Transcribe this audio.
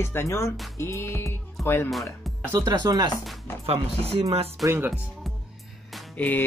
Estañón y Joel Mora. Las otras son las famosísimas Pringles.